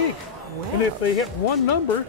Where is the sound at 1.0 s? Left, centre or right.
Left.